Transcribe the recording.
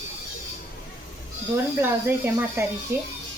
दोन ब्लाऊज आहे त्या म्हातारीचे.